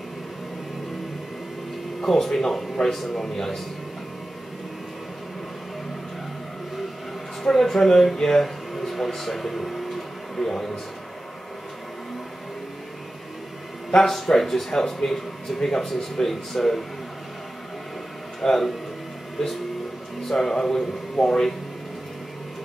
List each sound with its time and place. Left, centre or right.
2.0 s speech: centre
7.4 s speech: centre
13.9 s speech: centre
18.4 s speech: centre
20.2 s speech: centre